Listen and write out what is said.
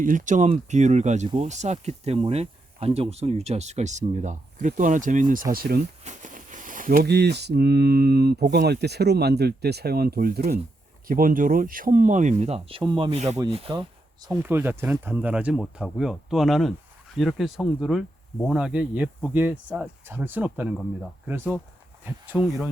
일정한 비율을 가지고 쌓기 때문에 안정성을 유지할 수가 있습니다. 그리고 또 하나 재미있는 사실은 여기 보강할 때 새로 만들 때 사용한 돌들은 기본적으로 현무암입니다. 현무암이다 보니까 성돌 자체는 단단하지 못하고요. 또 하나는 이렇게 성들을 모나게 예쁘게 자를 수는 없다는 겁니다. 그래서 대충 이런